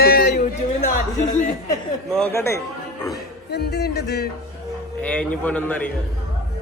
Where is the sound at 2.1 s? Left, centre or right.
Centre.